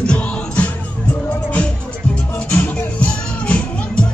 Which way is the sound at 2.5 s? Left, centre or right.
Centre.